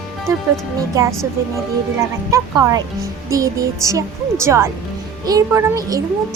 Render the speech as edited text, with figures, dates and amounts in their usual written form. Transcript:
তো প্রথমে গ্যাস ওভেনে দিয়ে দিলাম একটা কড়াই, দিয়ে দিয়েছি এখন জল। এরপর আমি এর মধ্যে